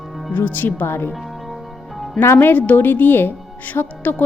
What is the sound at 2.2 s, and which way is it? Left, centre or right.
Speech, left.